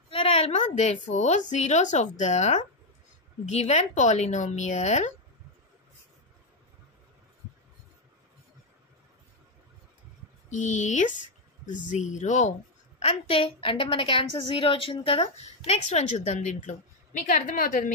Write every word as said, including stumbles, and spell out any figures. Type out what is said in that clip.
ఎలా రాయాలమ్మా? Therefore zeros of the given polynomial is zero. అంతే. అంటే మనకి ఆన్సర్ జీరో వచ్చింది కదా. నెక్స్ట్ వన్ చూద్దాం. దీంట్లో మీకు అర్థమవుతుంది.